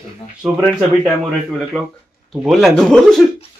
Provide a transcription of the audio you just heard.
So friends अभी time हो रहा है 12 o'clock। तू बोल ना, तू बोल।